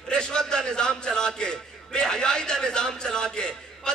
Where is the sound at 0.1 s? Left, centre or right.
Centre.